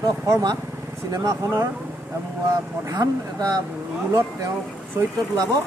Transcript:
শৰ্মা চিনেমাখনৰ প্ৰধান এটা মূলত তেওঁ চৰিত্ৰত ওলাব।